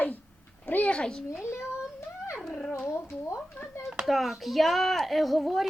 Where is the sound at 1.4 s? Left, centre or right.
Left.